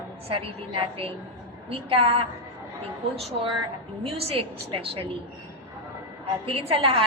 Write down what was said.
Sarili nating wika, ating culture, ating music especially. At higit sa lahat,